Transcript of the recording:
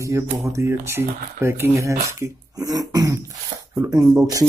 ये बहुत ही अच्छी पैकिंग है इसकी। चलो अनबॉक्सिंग।